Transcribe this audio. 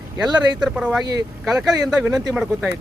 ಎಲ್ಲ ರೈತರ ಪರವಾಗಿ ಕಳಕಳಿಯಿಂದ ವಿನಂತಿ ಮಾಡ್ಕೋತಾ ಇದ್ದೀನಿ.